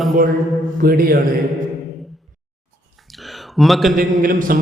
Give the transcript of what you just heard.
കാണുമ്പോൾ പേടിയാണ്. ഉമ്മക്കെന്തെങ്കിലും.